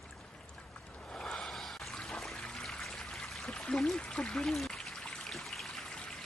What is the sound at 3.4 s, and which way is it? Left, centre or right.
Speech, centre.